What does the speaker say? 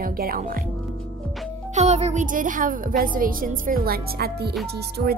get it online. However, we did have reservations for lunch at the AG store.